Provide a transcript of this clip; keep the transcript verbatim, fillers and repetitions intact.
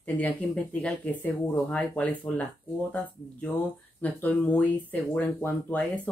Tendrían que investigar qué seguros hay, cuáles son las cuotas. Yo no estoy muy segura en cuanto a eso.